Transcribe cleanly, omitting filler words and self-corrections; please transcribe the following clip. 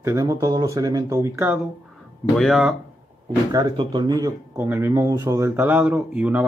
Tenemos todos los elementos ubicados. Voy a ubicar estos tornillos con el mismo uso del taladro y una